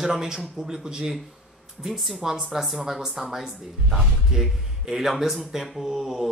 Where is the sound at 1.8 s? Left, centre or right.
Centre.